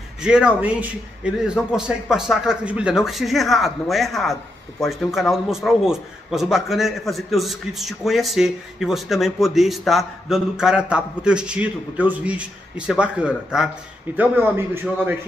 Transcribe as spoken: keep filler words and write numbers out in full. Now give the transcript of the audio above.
Geralmente eles não conseguem passar aquela credibilidade. Não que seja errado, não é errado. Tu pode ter um canal e mostrar o rosto, mas o bacana é fazer teus inscritos te conhecer e você também poder estar dando cara a tapa pros teus títulos, pros teus vídeos. Isso é bacana, tá? Então, meu amigo, deixa eu ver o nome aqui.